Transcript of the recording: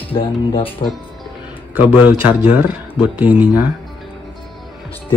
Dan dapat kabel charger buat ininya.